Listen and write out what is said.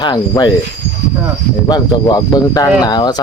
ทางไว้ เออ ให้วางจอกหลอกเบิ่งต่างหน้าว่า